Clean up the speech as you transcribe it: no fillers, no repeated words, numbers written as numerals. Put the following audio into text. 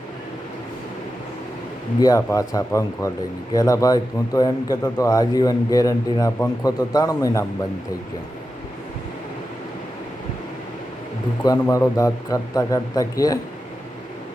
ગયા પાછા પંખો લઈને કે એલા ભાઈ, તું તો એમ કહેતો તો આજીવન ગેરંટીના પંખો તો 3 મહિનામાં બંધ થઈ ગયો. દુકાનવાળો દાંત કાઢતા કાઢતા કહે.